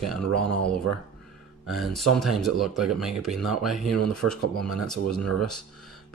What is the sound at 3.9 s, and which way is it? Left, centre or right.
Speech, right.